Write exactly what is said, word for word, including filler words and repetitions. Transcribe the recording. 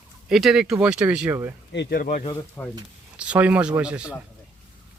এটার একটু বয়সটা বেশি হবে। এইটার বয়স হবে ছয় মাস। ছয় মাস বয়স আছে। প্লাস হবে।